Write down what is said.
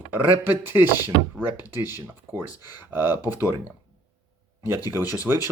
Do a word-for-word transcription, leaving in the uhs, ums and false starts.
Repetition, repetition, of course. Е, Повторення. Як тільки ви щось вивчили,